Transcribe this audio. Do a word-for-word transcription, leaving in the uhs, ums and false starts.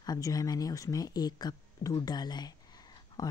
अब जो है मैंने उसमें एक कप दूध डाला है। और।